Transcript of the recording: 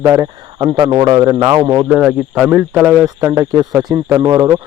ಅಂತ ನೋಡೋದ್ರೆ, ನಾವು ಮೊದಲನೇದಾಗಿ ತಮಿಳ್ ತಲೈವಾಸ್ ತಂಡಕ್ಕೆ ಸಚಿನ್ ತನ್ವರ್ ಅವರು.